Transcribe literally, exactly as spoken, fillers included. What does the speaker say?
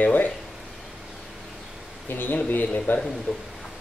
W ininya lebih lebar sih untuk.